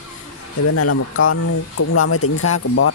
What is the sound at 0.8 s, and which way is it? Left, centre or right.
Speech, left.